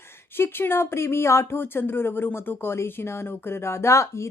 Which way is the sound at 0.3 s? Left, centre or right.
Left.